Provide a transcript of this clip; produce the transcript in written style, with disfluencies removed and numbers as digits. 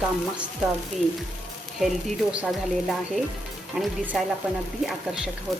मस्त अगदी हेल्दी डोसा झालेला आहे आणि दिसायला पण अगदी आकर्षक होत.